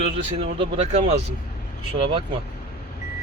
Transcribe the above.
Gözle seni orada bırakamazdım. Kusura bakma.